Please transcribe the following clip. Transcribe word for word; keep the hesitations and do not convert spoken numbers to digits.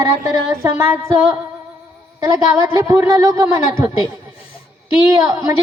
तर समाज त्याला गावातले पूर्ण लोक म्हणत होते की अ, म्हणजे.